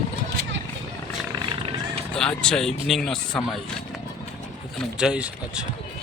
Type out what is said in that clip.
તો આ છે ઇવનિંગનો સમય, તો તમે જોઈ શકો છો.